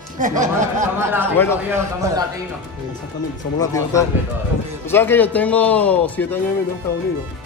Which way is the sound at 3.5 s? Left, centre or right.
Centre.